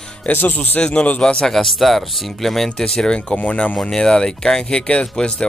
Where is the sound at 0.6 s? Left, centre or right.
Left.